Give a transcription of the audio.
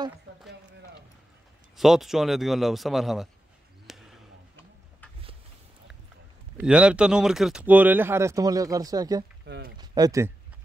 Zot uchun oladiganlar bo'lsa, marhamat. Yana bitta nomer kiritib qo'yaylik, har ehtimolga qarshi aka. Ayting.